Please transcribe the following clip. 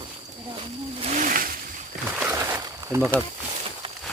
เห็นบ่ครับ